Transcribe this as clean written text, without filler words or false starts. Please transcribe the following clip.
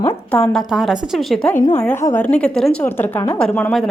தான் ரசித்த விஷயத்த இன்னும் அழகாக வர்ணிக்க தெரிஞ்ச ஒருத்தருக்கான வருமானமாக இதை.